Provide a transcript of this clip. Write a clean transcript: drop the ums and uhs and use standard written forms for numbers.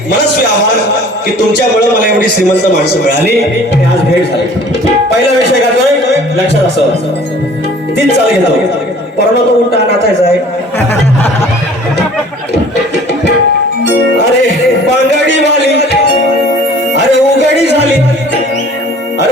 मनस्वी आभार की तुमच्यामुळे मला एवढी श्रीमंत माणसं मिळाली आणि आज भेट झाली. पहिला विषय गातोय, लक्षात असं तीच चाल घेतो. परंतु तो उठा नाचायचा आहे. अरे बांगडी वाली, अरे उघडी झाली.